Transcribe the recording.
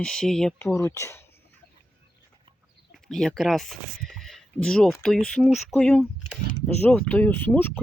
Ще є поруч якраз з жовтою смужкою. Жовтою смужкою.